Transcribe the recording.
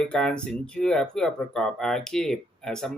การสินเชื่อเพื่อประกอบอาชีพสำ